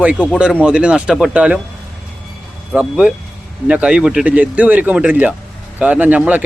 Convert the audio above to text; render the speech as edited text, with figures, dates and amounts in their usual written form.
വൈക്ക് കൂടെ ഒരു മുതൽ നഷ്ടപ്പെട്ടാലും റബ്ബ് എന്നെ കൈ വിട്ടിട്ടില്ല, ഇതുവരെക്കും വിട്ടിട്ടില്ല. കാരണം നമ്മളെ.